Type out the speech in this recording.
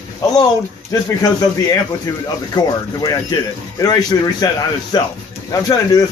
Alone, just because of the amplitude of the cord, the way I did it. It'll actually reset on itself. Now I'm trying to do this.